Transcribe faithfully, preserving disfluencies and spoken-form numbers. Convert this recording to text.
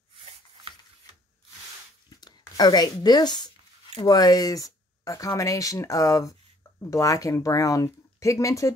Okay, this was a combination of black and brown pigmented.